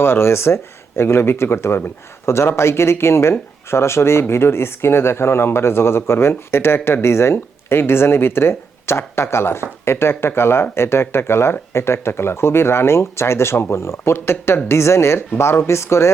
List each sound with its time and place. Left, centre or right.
0.0 s speech: left